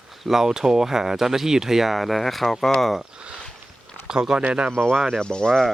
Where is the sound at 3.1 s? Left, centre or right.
Right.